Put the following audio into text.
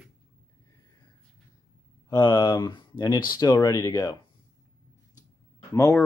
And it's still ready to go. Mower